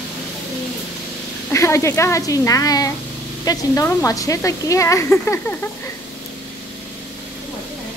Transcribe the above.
Ces koj ho tsis hnav, koj tsis ntoo lub mom tsheb tuaj kib hab.